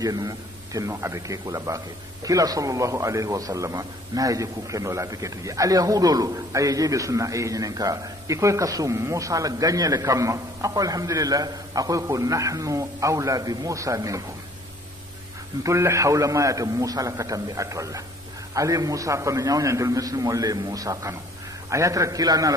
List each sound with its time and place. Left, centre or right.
0.0 s a man's voice: right
15.6 s a man's voice: right